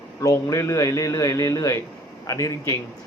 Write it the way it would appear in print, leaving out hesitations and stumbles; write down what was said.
ลงเรื่อยๆเรื่อยๆเรื่อยๆอันนี้จริงๆ